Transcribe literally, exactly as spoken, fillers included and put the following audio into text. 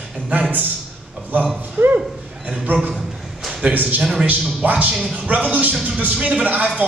And nights of love. And in Brooklyn, there is a generation watching revolution through the screen of an iPhone.